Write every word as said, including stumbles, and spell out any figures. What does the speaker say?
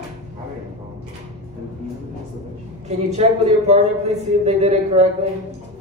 Can you check with your partner, please, see if they did it correctly?